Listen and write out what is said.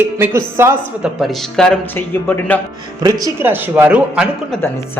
మీకు శాశ్వత పరిష్కారం చేయబడిన. వృశ్చిక రాశి వారు అనుకున్న దాన్ని.